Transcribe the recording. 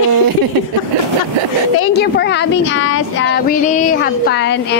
Thank you for having us. Really have fun.